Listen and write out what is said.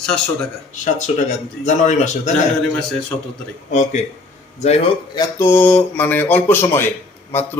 700 টাকা। 700 টাকা জানুয়ারি মাসে, তাই না? জানুয়ারি মাসের 17 তারিখ। ওকে, যাই হোক, এত মানে অল্প সময়ে মাত্র।